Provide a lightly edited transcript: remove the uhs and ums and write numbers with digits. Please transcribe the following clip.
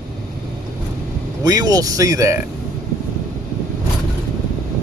We will see that.